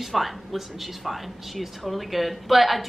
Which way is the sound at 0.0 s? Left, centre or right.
Centre.